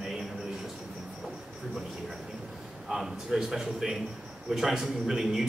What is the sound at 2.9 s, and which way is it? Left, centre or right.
Speech, centre.